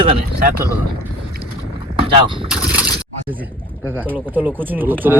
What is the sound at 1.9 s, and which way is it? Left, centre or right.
Vehicle, centre.